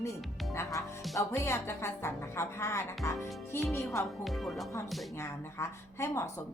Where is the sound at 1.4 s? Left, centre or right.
Left.